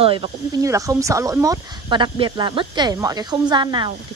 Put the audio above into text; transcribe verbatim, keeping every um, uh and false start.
Và cũng như là không sợ lỗi mốt, và đặc biệt là bất kể mọi cái không gian nào thì.